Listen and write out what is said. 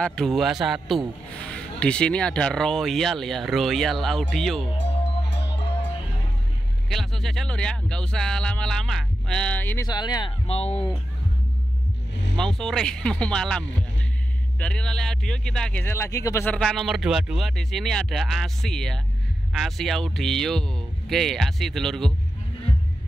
21. Di sini ada Royal ya, Royal Audio. Oke, langsung saja lur ya, nggak usah lama-lama. Ini soalnya mau sore, mau malam ya. Dari Royal Audio kita geser lagi ke peserta nomor 22. Di sini ada ASI ya, ASI Audio. Oke, ASI dulurku.